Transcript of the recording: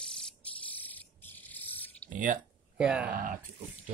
Iya. Ya. Nah, cukup.